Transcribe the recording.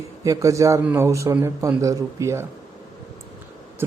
1915 રૂપિયા.